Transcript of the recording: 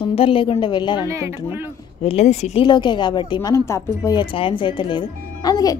తొందర లేకుండా వెళ్ళాలనుకుంటున్నాం. వెళ్ళేది సిటీలోకే కాబట్టి మనం తప్పిపోయే ఛాన్స్ అయితే లేదు. అందుకే.